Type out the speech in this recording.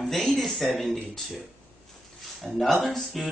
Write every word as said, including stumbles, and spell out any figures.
Eight is seventy-two. Another student.